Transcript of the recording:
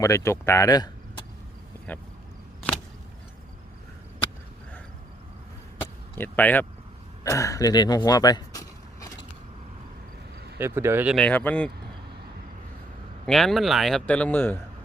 บ่ได้จกตาเด้อ นี่ครับ เฮ็ดไปครับ เล่นๆหัวๆไป เฮ็ดผู้เดียวเฮ็ดจังไดครับ มัน งานมันหลายครับแต่ละมือ